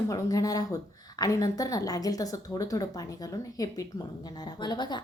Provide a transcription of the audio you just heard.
मळून घेणार आहोत आणि नंतर ना लागेल तसं थोडं थोडं पाणी घालून हे पीठ मळून घेणार आहोत. मला बघा.